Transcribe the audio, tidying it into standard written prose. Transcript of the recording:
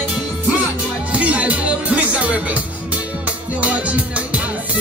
Mad, mean, miserable.